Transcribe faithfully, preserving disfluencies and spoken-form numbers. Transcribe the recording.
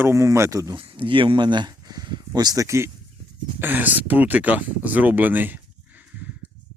Старому методу. Є в мене ось такий з прутика зроблений.